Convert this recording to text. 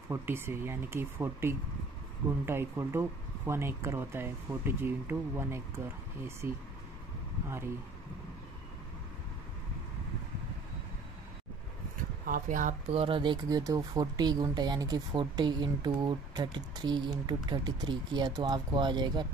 40 से, यानी कि 40 गुंटा इक्वल टू 1 एकड़ होता है। 40 G into 1 acre ACRE। आप यहाँ पर देखोगे तो 40 गुंटा यानी कि 40 इंटू 33 इंटू 33 किया तो आपको आ जाएगा।